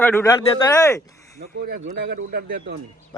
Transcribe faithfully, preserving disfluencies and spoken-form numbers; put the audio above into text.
ઉડાડ દેતા હે. નકો ત્યાં જુનાગઢ ઉડાડ દેતો નહીં.